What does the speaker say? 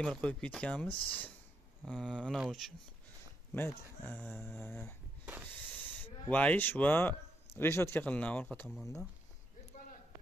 Temir qo'yib ketganmiz. Ana uchun. Mayli. Vayish va reshotka qilinadi orqa tomonda.